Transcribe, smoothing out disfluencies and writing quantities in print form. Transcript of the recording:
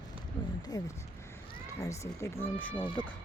Evet. Terziyi de görmüş olduk.